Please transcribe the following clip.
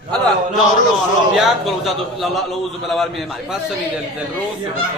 Allora, no, bianco l'ho usato, lo uso per lavarmi le mani. Passami del rosso, per favore.